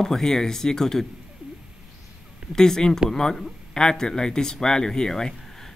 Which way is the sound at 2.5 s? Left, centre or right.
Centre.